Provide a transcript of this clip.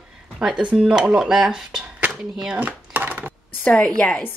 Like, there's not a lot left in here. So yeah, it's